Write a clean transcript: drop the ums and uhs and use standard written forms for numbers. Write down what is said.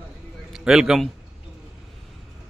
Welcome.